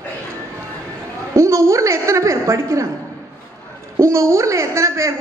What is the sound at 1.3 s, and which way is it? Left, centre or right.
A man's voice, right.